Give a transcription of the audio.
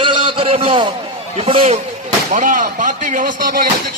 ఆధ్వర్యంలో ఇప్పుడు మన పార్టీ వ్యవస్థాపక అధ్యక్షుడు.